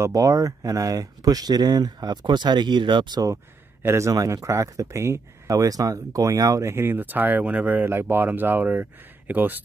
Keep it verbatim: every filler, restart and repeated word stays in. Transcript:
bar and I pushed it in. I of course had to heat it up so it doesn't like crack the paint. That way it's not going out and hitting the tire whenever it like bottoms out or it goes.